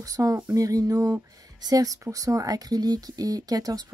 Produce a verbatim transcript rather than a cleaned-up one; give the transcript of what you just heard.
Pour cent mérino, seize pour cent acrylique et quatorze pour cent.